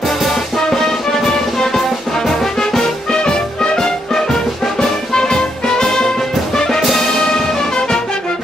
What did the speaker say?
(no speech)